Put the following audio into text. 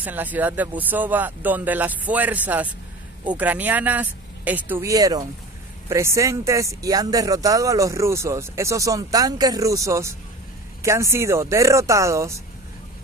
En la ciudad de Buzova, donde las fuerzas ucranianas estuvieron presentes y han derrotado a los rusos. Esos son tanques rusos que han sido derrotados.